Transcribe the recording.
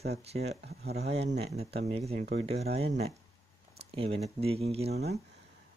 අක්ෂය හරහා යන්නේ නැහැ. නැත්තම් මේක සෙන්ට්‍රොයිඩ් එක හරහා යන්නේ නැහැ. ඒ වෙනත් විදියකින් කියනවා නම්.